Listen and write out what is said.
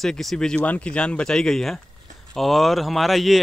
से किसी बेजुबान की जान बचाई गई है। और हमारा ये।